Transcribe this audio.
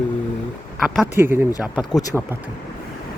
아파트의 개념이죠. 아파트, 고층 아파트.